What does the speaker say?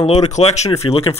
Load a collection, if you're looking